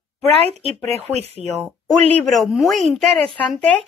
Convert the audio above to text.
Pride y Prejuicio, un libro muy interesante.